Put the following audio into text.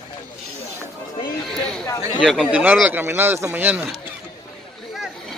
Y a continuar la caminada esta mañana.